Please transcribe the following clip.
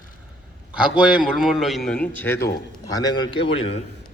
과거에 머물러 있는 제도, 관행을 깨버리는.